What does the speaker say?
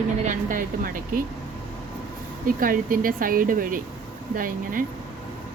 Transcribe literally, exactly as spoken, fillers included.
ഇങ്ങനെ രണ്ടായിട്ട് മടക്കി ഈ കഴുത്തിന്റെ സൈഡ് വഴി ഇതാ ഇങ്ങനെ.